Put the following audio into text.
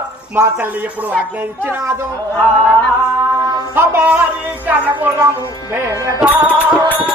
మా తల్లి ఎప్పుడు ఆజ్ఞ ఇచ్చినాదో హమారి కనపురము మేలేదా.